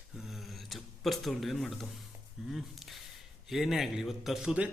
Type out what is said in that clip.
ಚಪ್ಪರ್ಸ್ತಾ ಉಂಟು, ಏನು ಮಾಡೋದು? ಏನೇ ಆಗಲಿ ಇವತ್ತು ತರಿಸೋದೇ.